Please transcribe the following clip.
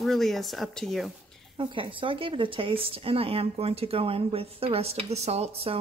Really is up to you. Okay, so I gave it a taste, and I am going to go in with the rest of the salt. So.